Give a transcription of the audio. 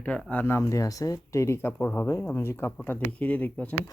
একটা নাম দেওয়া আছে, টেরি কাপড় হবে। আমি যে কাপড়টা দেখিয়ে দিয়ে দেখতে পাচ্ছেন।